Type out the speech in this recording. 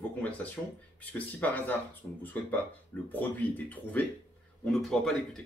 Vos conversations, puisque si par hasard, ce qu'on ne vous souhaite pas, le produit était trouvé, on ne pourra pas l'écouter.